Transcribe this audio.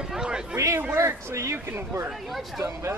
We work so you can work.